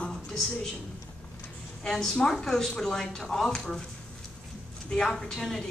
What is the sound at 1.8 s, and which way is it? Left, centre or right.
A woman's voice, centre.